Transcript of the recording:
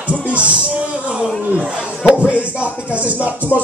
To be sound. Oh, praise God, because it's not too much.